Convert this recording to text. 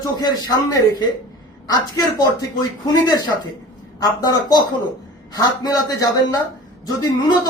চোখের সামনে রেখে আজকের পর থেকে ওই খুনিদের সাথে আপনারা কখনো হাত মেলাতে যাবেন না। যদি ন্যূনতম।